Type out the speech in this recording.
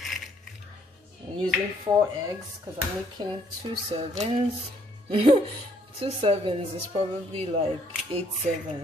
I'm using 4 eggs because I'm making 2 servings. 2 servings is probably like 8 servings.